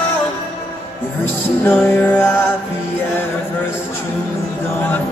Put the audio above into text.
It hurts to know you're happy, yeah, it hurts that you moved on.